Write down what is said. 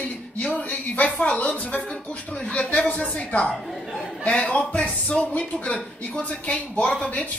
E vai falando, você vai ficando constrangido até você aceitar. É uma pressão muito grande. E quando você quer ir embora também é difícil.